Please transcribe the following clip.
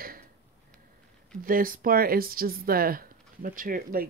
This part is just the material, like.